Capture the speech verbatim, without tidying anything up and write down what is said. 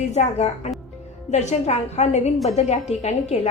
जागा आणि दर्शन रांग हा नवीन बदल या ठिकाणी केला.